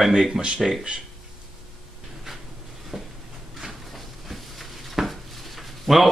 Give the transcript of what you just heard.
I make mistakes. Well,